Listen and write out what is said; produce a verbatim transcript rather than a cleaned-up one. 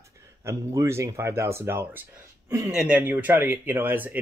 I'm losing five thousand dollars. And then you would try to, you know, as